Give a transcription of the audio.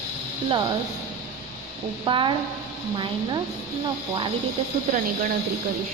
Plus ઉપાડ minus નફો. આવી રીતે સૂત્રની ગણતરી કરીશું.